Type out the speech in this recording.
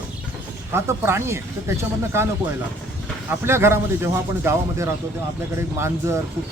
हा तर प्राणी आहे, तर त्याच्यामधनं का नको व्हायला? आपल्या घरामध्ये जेव्हा आपण गावामध्ये राहतो तेव्हा आपल्याकडे मांजर, कुत्रा.